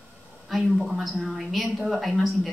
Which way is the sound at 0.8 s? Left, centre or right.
Centre.